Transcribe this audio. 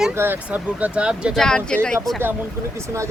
বোরকা, এক সাইড বোরকা, যার যেটা মন চায়। এই কাপড় এমন কোনো কিছু না।